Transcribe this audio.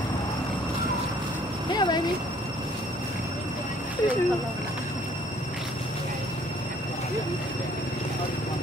Here, baby.